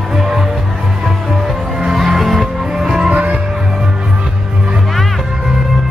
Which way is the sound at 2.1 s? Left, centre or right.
Centre.